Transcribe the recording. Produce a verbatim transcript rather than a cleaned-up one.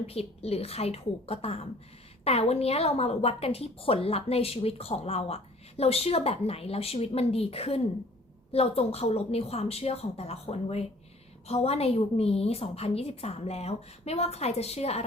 ผิดหรือใครถูกก็ตาม แต่วันนี้เรามาวัดกันที่ผลลัพธ์ในชีวิตของเราอะเราเชื่อแบบไหนแล้วชีวิตมันดีขึ้น เราจงเคารพในความเชื่อของแต่ละคนเว้ย เพราะว่าในยุคนี้ สองพันยี่สิบสาม แล้ว ไม่ว่าใครจะเชื่ออะไร